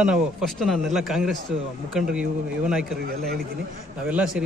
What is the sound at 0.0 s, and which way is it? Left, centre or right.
Speech, centre.